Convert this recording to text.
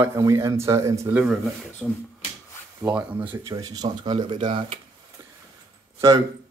And we enter into the living room. Let's get some light on the situation. It's starting to go a little bit dark. So